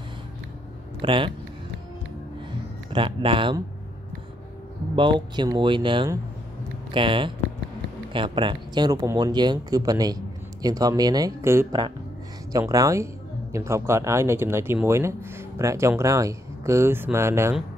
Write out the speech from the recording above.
ប្រាក់ដើមបូកជាមួយនឹងការប្រាក់។ អញ្ចឹងរូបមន្តយើងគឺប៉ុណ្នេះ យើងធ្លាប់មានហើយ គឺប្រាក់ចុងក្រោយ ខ្ញុំធ្លាប់កត់ឲ្យនៅចំណុចទី1ណា ប្រាក់ចុងក្រោយគឺស្មើនឹង